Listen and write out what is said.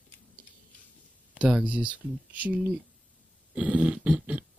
Так, здесь включили.